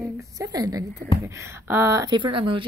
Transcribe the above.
7. I need 7. Okay. Favorite emoji?